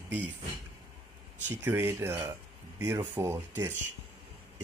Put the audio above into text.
Beef. She created a beautiful dish.